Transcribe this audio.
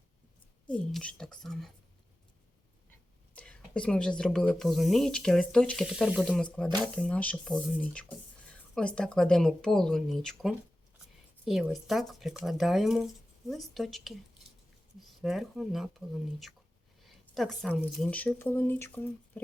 І іншу так само. Ось ми вже зробили полунички, листочки, тепер будемо складати нашу полуничку. Ось так кладемо полуничку і ось так прикладаємо листочки зверху на полуничку. Так само з іншою полуничкою.